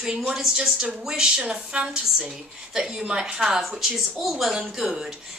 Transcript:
Between what is just a wish and a fantasy that you might have, which is all well and good,